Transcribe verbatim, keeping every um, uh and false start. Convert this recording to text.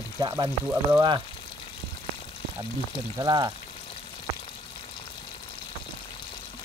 Cak bantu bro ah. Habiskan salah.